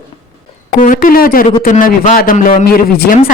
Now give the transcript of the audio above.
కోర్టులో జరుగుతున్న వివాదంలో మీరు విజయం.